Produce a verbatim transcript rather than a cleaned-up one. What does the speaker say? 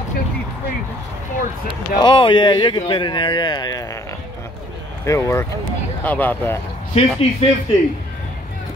fifty-three Ford sitting down. Oh, yeah, you can fit in there. Yeah, yeah. It'll work. How about that? fifty fifty.